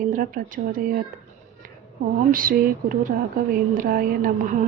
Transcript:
ಪ್ರಚೋದಯಾತ್. ಓಂ ಶ್ರೀ ಗುರು ರಾಘವೇಂದ್ರಾಯ ನಮಃ.